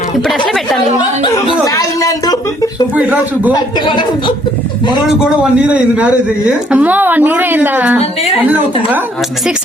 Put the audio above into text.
ఇప్పుడు ఎట్లా పెట్టాలి? సుబ్బు, ఇట్రా సుబ్బు. మనోడు కూడా 1 ఇయర్ అయింది మ్యారేజ్ అయ్యి. అమ్మో, 1 ఇయర్ అయిందా? 1 ఇయర్ అవుతుందా? 6.